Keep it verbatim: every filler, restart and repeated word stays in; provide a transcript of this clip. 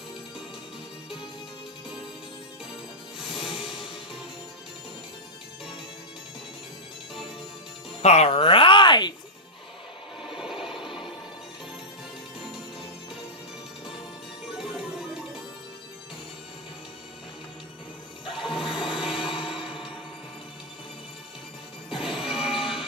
All right!